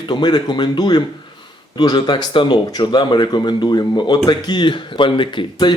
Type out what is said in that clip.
То ми рекомендуємо дуже так становчо, да, ми рекомендуємо отакі пальники. Цей